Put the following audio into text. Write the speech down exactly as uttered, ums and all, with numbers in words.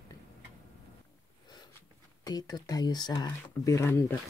Dito tayo sa veranda.